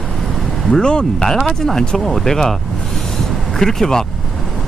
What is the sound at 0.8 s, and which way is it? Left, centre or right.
Speech, left.